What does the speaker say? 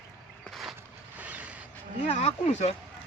એ આ કોણ છે?